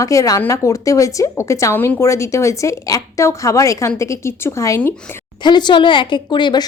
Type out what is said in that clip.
আমাকে রান্না করতে হয়েছে, ওকে চাউমিন করে দিতে হয়েছে। একটাও খাবার এখান থেকে কিচ্ছু খায়নি। তাহলে চলো এক এক করে এবার।